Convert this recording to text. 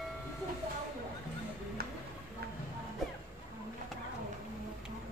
Lisod kaayo ang panginabuhi, daghan ang mga tao ang mga.